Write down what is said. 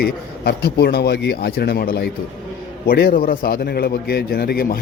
ಅರ್ಥಪೂರ್ಣವಾಗಿ ಆಚರಣೆ ಮಾಡಲಾಯಿತು. ಒಡೆಯರ್ ಅವರ ಸಾಧನೆಗಳ ಬಗ್ಗೆ ಜನರಿಗೆ.